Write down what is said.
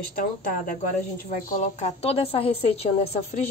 Está untada. Agora a gente vai colocar toda essa receitinha nessa frigideira.